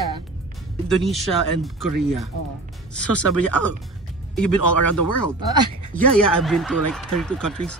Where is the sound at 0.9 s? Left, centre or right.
Centre.